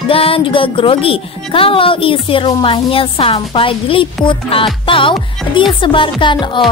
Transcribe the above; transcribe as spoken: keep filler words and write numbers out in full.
Dan juga grogi kalau isi rumahnya sampai diliput atau disebarkan.